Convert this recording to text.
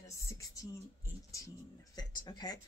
A 16-18 fit, okay?